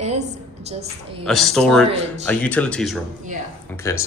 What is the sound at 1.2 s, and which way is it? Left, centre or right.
A man's voice, centre.